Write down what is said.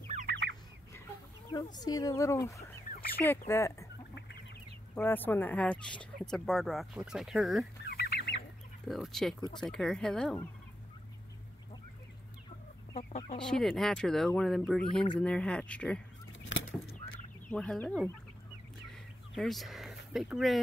I don't see the little chick that the last one that hatched. It's a barred rock. Looks like her. The little chick looks like her. Hello. She didn't hatch her though. One of them broody hens in there hatched her. Well, hello. There's Big Red.